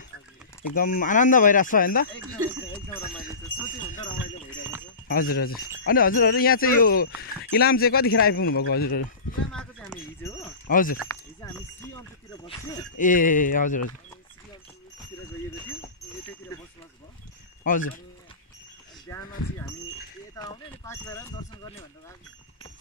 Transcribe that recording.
एकदम आनन्द भइरहेको छ होइन त? एकदम रमाइलो छ, सोचेभन्दा रमाइलो भइरहेको छ। हजुर हजुर। अनि हजुरहरू यहाँ चाहिँ यो इलाम चाहिँ कतिखेर आइपुग्नु भएको हजुरहरू? इलाम आएको चाहिँ हामी हिजो हो। हजुर। हिजो हामी श्री अन्ततिर बस्थ्यौँ। ए हजुर हजुर। अनि श्री अन्ततिर गइएको थियो, यतैतिर बसोबास भयो। हजुर। अनि बिहान चाहिँ हामी यता आउने अनि पाथिभरा पनि दर्शन गर्ने भनेर आएको।